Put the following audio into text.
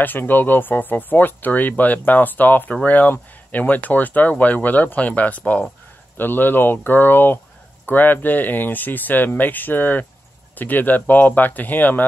Actually go for fourth three, but it bounced off the rim and went towards their way where they're playing basketball. The little girl grabbed it and she said, make sure to give that ball back to him.